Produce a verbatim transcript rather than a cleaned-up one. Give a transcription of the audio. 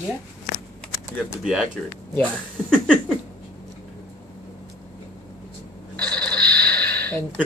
You have to be accurate. Yeah. And.